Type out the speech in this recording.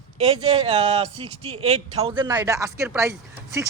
এই যে 68,000 না, এটা আজকের প্রাইস।